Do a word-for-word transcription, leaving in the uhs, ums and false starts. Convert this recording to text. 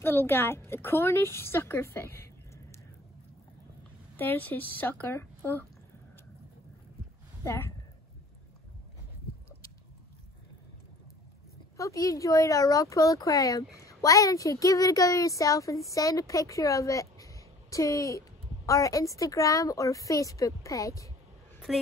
Little guy, the Cornish suckerfish. There's his sucker. Oh, there. Hope you enjoyed our rock pool aquarium. Why don't you give it a go yourself and send a picture of it to our Instagram or Facebook page.